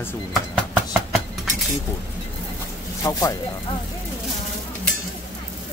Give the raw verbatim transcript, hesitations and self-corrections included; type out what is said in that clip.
十五年了，辛苦，超快的啊！